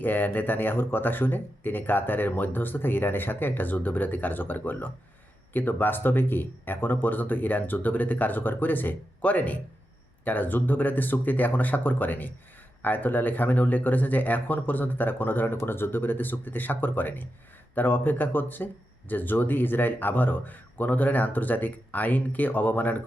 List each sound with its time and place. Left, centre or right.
0.0 s speech: left